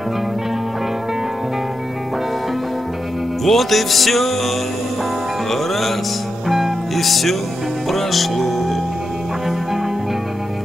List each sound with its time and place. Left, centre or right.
3.4 s music: centre
5.5 s music: centre